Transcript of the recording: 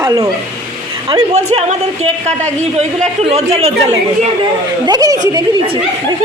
ভালো। আমি বলছি আমাদের কেক কাটা, গিফট, ওইগুলো একটু লজ্জা লজ্জা লাগে। দেখে দিচ্ছি, দেখে দিচ্ছি।